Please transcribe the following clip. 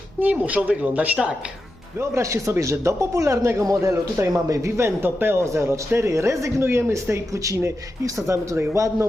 Nie muszą wyglądać tak. Wyobraźcie sobie, że do popularnego modelu tutaj mamy Vivento PO04, rezygnujemy z tej płyciny i wsadzamy tutaj ładną,